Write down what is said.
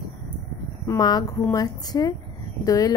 মা ঘুমাচ্ছে, দোয়েল।